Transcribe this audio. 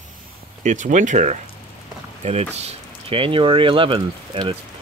It's winter, and it's January 11th, and it's